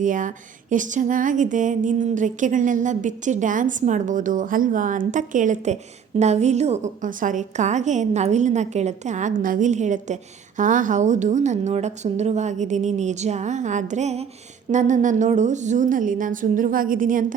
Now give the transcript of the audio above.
ಎಷ್ಟು ಚೆನ್ನಾಗಿದೆ, ನೀನು ರೆಕ್ಕೆಗಳನ್ನೆಲ್ಲ ಬಿಚ್ಚಿ ಡ್ಯಾನ್ಸ್ ಮಾಡ್ಬೋದು ಅಲ್ವಾ ಅಂತ ಕೇಳುತ್ತೆ ನವಿಲು, ಸಾರಿ, ಕಾಗೆ ನವಿಲನ್ನ ಕೇಳುತ್ತೆ. ಆಗ ನವಿಲು ಹೇಳುತ್ತೆ, ಹಾಂ ಹೌದು, ನಾನು ನೋಡೋಕ್ಕೆ ಸುಂದರವಾಗಿದ್ದೀನಿ ನಿಜ, ಆದರೆ ನನ್ನನ್ನು ನೋಡು ಝೂನಲ್ಲಿ ನಾನು ಸುಂದರವಾಗಿದ್ದೀನಿ ಅಂತ.